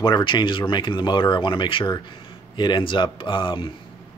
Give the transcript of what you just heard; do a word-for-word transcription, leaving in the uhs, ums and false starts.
Whatever changes we're making to the motor, I wanna make sure it ends up um,